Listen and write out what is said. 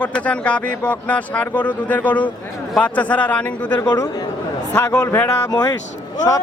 করতে চান গাভী, বকনা, ষাঁড় গরু, দুধের গরু, বাচ্চা ছাড়া রানিং দুধের গরু, ছাগল, ভেড়া, মহিষ সব।